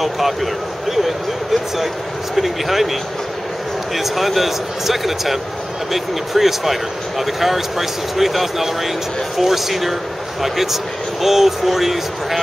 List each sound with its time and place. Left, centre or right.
0.0 s speech: centre